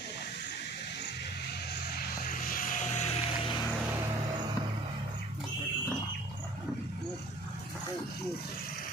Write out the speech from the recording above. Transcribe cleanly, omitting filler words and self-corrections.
(no speech)